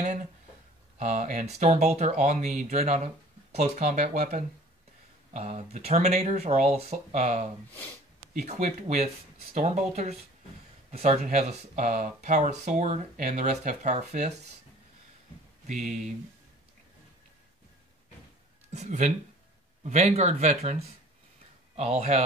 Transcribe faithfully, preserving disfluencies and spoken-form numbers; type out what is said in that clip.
Uh, and Stormbolter on the Dreadnought close combat weapon. Uh, the Terminators are all uh, equipped with Stormbolters. The Sergeant has a uh, power sword, and the rest have power fists. The Van- Vanguard Veterans all have